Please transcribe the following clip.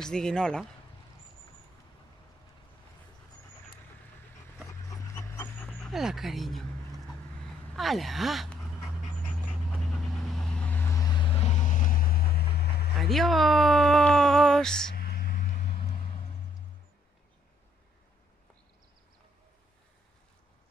Diguin hola. Hola, cariño. Hola. Adiós.